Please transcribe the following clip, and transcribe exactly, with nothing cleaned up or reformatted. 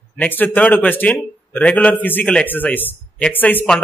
Next third question, regular physical exercise. Exercise பண்ற.